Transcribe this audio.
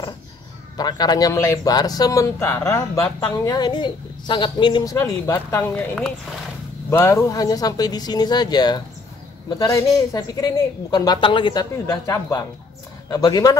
Perakarannya melebar, sementara batangnya ini sangat minim sekali. Batangnya ini baru hanya sampai di sini saja. Sementara ini saya pikir ini bukan batang lagi, tapi sudah cabang. Nah, bagaimana